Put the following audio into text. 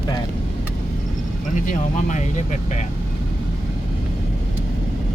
88 มันไม่ใช่ออกมาใหม่ได้ 88.